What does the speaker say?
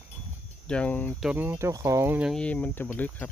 อย่างจนเจ้าของอย่างอี้มันจะบ่ลึกครับ